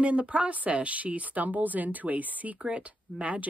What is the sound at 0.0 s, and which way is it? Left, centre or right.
Speech, right.